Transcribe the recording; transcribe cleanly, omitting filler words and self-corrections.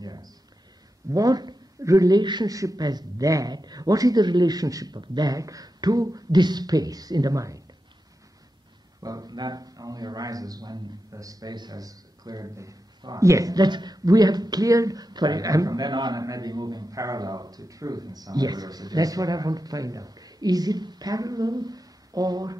Yes. What relationship has that, what is the relationship of that to this space in the mind? Well, that only arises when the space has cleared the thought. Yes, that's, we have cleared for Right, and from then on, it may be moving parallel to truth in some way. Yes, that's what I want to find out. Is it parallel or